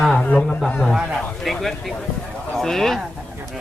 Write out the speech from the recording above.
ลงลำดับหน่อย สี